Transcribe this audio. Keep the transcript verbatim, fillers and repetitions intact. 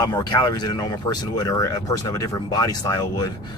More calories than a normal person would, or a person of a different body style would.